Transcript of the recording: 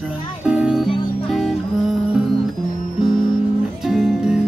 明天的。